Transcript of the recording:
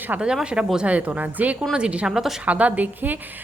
সাদা জামা সেটা বোঝা যেত না। যে কোনো জিনিস আমরা তো সাদা দেখে।